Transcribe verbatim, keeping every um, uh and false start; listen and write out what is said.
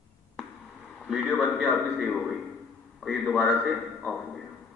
Video बन के आपकी सेव हो गई और ये दोबारा से ऑफ हो गया।